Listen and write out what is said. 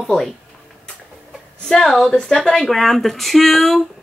Hopefully. So the stuff that I grabbed, the two